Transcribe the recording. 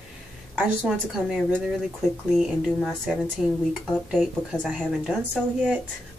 I just wanted to come in really, really quickly and do my 17-week update because I haven't done so yet.